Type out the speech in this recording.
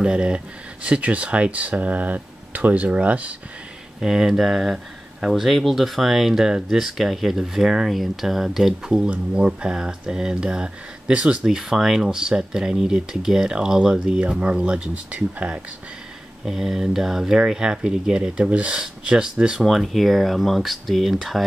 At a Citrus Heights Toys R Us, and I was able to find this guy here, the variant Deadpool and Warpath, and this was the final set that I needed to get all of the Marvel Legends 2-packs, and very happy to get it. There was just this one here amongst the